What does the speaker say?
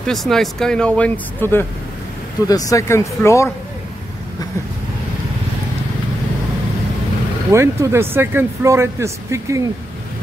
This nice guy now went to the second floor. Went to the second floor and is picking.